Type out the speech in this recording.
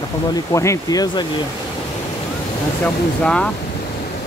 Falou ali, correnteza ali. Não se abusar.